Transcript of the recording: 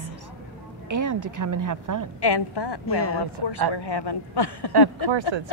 And to come and have fun. And fun. Well, of course we're having fun. Of course it's